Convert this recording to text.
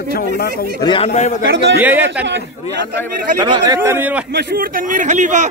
रियान भाई बताइए। ये तनवीर, मशहूर तनवीर खलीफा।